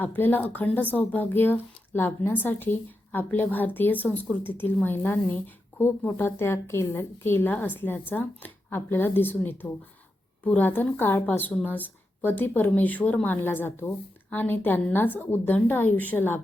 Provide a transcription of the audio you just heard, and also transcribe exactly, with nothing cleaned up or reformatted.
आपल्याला अखंड सौभाग्य लाभण्यासाठी आपल्या भारतीय संस्कृतीतील महिलांनी खूप मोठा त्याग केला केला असल्याचा आपल्याला दिसून येतो. पुरातन काळपासूनच पती परमेश्वर मानला जातो आणि त्यांनाच उदंड आयुष्य लाभ.